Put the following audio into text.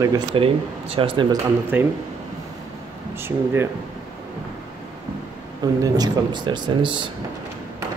Göstereyim. İçerisinde biraz anlatayım. Şimdi önden çıkalım isterseniz.